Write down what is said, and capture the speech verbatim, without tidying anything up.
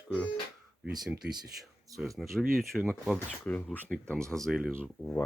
вісім тисяч. Це з нержавіючою накладочкою, глушник там з газелі з.